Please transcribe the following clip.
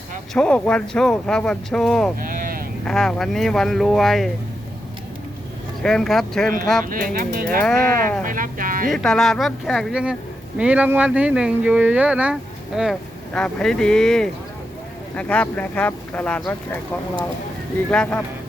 โชควันโชคครับวันโชค วันนี้วันรวย เชิญครับ เชิญครับ นี่ ไม่รับจ่าย ที่ตลาดวัดแขกยังไงมีรางวัลที่หนึ่งอยู่เยอะนะ เออจับให้ดีนะครับนะครับ ตลาดวัดแขกของเราอีกแล้วครับ